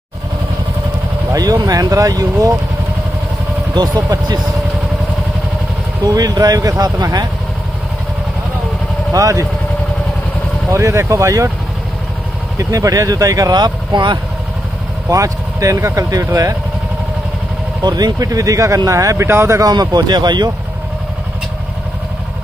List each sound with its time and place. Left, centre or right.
1.3 s speech: right
6.0 s speech: right
9.1 s speech: right
10.7 s speech: right
12.5 s speech: right
15.0 s speech: right
17.8 s speech: right
19.6 s speech: right